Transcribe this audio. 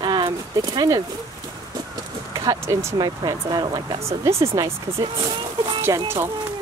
They kind of cut into my plants and I don't like that. So this is nice because it's gentle.